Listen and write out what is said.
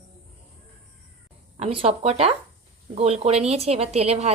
আমি সবকটা গোল করে নিয়েছি, এবার তেলে।